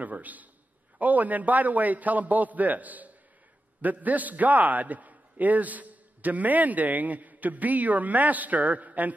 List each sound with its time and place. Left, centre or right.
0.0 s a man's voice: right